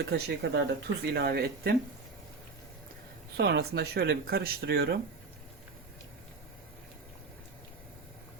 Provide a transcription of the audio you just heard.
Kaşığı kadar da tuz ilave ettim. Sonrasında şöyle bir karıştırıyorum.